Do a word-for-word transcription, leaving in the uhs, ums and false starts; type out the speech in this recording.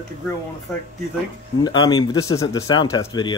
The grill won't affect, do you think? I mean, this isn't the sound test video.